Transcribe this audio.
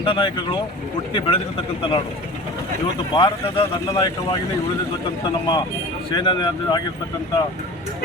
ದಂಡನಾಯಕಗಳು ಹುಟ್ಟಿ ಬೆಳೆದಿರ್ತಕ್ಕಂಥ ನಾಡು. ಇವತ್ತು ಭಾರತದ ದಂಡನಾಯಕವಾಗಿಯೇ ಉಳಿದಿರ್ತಕ್ಕಂಥ ನಮ್ಮ ಸೇನಾನಿ ಆಗಿರ್ತಕ್ಕಂಥ.